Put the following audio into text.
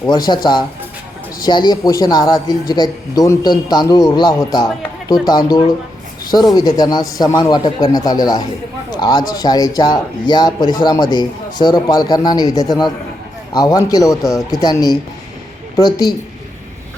वर्षाचा शालेय पोषण आहारातील जे काही 2 टन तांदूळ उरला होता, तो तांदूळ सर्व विद्यार्थ्यांना समान वाटप करण्यात आलेला आहे. आज शाळेच्या या परिसरामध्ये सर्व पालकांना आणि विद्यार्थ्यांना आवाहन केलं होतं की त्यांनी प्रति.